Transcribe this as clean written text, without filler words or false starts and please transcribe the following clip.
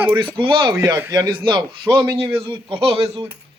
Ризикував як, я не знав, що мені везуть, кого везуть.